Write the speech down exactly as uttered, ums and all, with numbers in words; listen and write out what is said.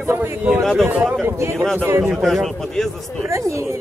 Не надо около, не надо около каждого подъезда строить.